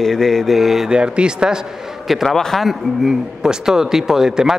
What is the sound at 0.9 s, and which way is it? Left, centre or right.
Speech, centre.